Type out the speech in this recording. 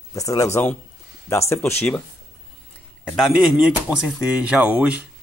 Dessa televisão da Semp Toshiba. É da mesminha que consertei já hoje.